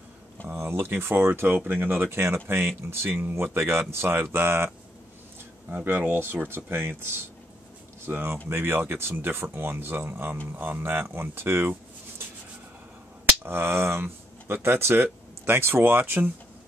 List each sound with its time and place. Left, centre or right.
0.5 s speech: right
5.7 s speech: right
13.2 s speech: right